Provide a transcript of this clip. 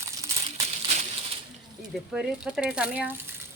ഇതിപ്പോ ഇപ്പൊ എത്രയും സമയാ?